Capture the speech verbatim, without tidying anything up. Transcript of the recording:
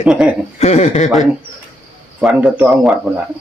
ฝัน ฝันก็ตัวงวดพุ่นล่ะ